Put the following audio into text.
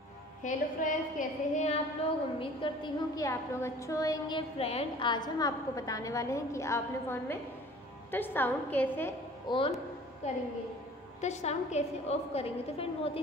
Hello friends, कैसे हैं आप लोग? उम्मीद करती हूँ कि आप लोग अच्छे होंगे। फ्रेंड, आज हम आपको बताने वाले हैं कि आप अपने फ़ोन में टच साउंड कैसे ऑन करेंगे, टच साउंड कैसे ऑफ करेंगे। तो फ्रेंड, बहुत ही